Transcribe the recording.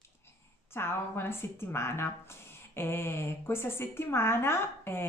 Ciao, buona settimana. Questa settimana